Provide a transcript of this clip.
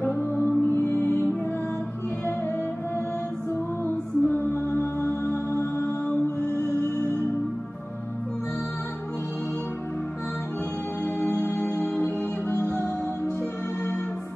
Promieniach Jezus mały, nad nim anieli w locie.